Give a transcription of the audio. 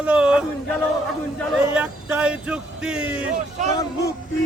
আগুন জ্বালো, আগুন জ্বালো। এই একটাই যুক্তি। মুক্তি।